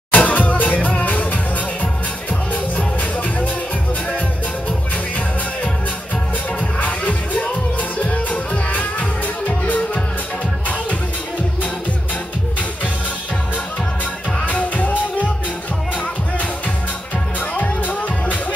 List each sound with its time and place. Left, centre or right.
0.1 s music: left
6.8 s music: left
14.4 s music: left
17.6 s music: left